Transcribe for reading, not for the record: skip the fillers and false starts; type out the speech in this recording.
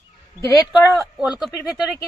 Great করা ওলকপির ভেতরে।